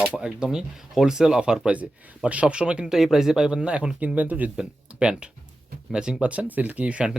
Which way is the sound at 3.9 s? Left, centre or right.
Right.